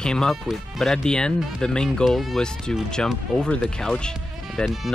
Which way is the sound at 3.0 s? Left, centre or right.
Centre.